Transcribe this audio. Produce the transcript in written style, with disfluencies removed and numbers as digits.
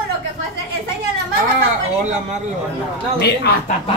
Lo que fue hacer, enseña la mano. Ah, hola, Marlon. Mira, hasta.